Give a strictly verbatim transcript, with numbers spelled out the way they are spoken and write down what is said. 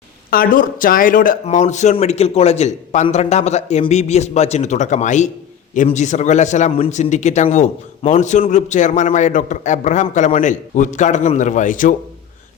Adoor Chayalode mount Zion medical കോളേജിൽ പന്ത്രണ്ടാമത് M B B S ബാച്ചിന് തുടക്കമായി. എം ജി സർവകലാശാല മുൻ സിൻഡിക്കേറ്റ് അംഗവും mount Zion group ചെയർമാനുമായ ഡോക്ടർ എബ്രഹാം കലമണ്ണിൽ ഉദ്ഘാടനം നിർവഹിച്ചു.